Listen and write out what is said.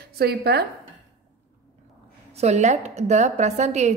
So இப்போ let the present age.